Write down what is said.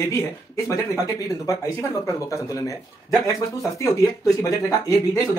B है। इस budget रेखा के P बिंदु पर IC1 वक्त पर उपभोक्ता संतुलन में है। जब X वस्तु सस्ती होती है तो इसकी budget Rekha A B dash हो।